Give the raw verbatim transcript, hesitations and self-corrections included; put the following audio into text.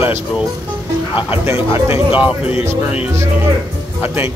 Blessed, bro. I, I thank I thank God for the experience, and I thank.